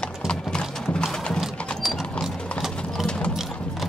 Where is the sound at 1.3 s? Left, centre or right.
Centre.